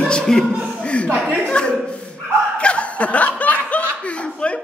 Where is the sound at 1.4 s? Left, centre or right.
Left.